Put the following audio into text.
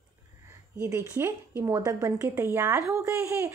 ये देखिए, ये मोदक बनके तैयार हो गए हैं।